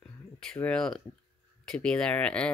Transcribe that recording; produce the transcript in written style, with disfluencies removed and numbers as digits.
To be there.